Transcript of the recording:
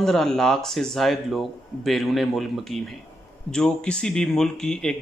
15 लाख से ज़ायद लोग बैरून मुल्क मुकीम हैं, जो किसी भी मुल्क की एक।